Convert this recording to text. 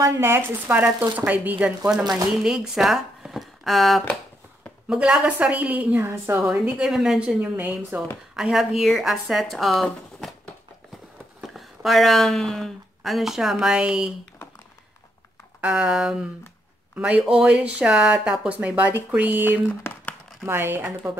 Next is para to sa kaibigan ko na mahilig sa mag-alaga sarili niya. So, hindi ko i-mention yung name. So, I have here a set of parang, ano siya, may oil siya, tapos may body cream, may ano pa ba?